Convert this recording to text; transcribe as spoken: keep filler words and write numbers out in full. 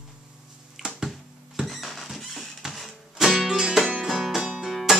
(no speech)